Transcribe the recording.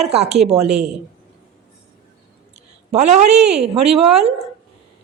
কাকে বলে? বলো হরি হরি বল।